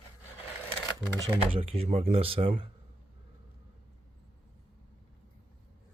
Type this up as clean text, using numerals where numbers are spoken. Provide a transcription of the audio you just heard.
Połączone już jakimś magnesem.